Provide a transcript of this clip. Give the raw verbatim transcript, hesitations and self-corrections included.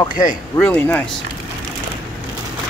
Okay, really nice.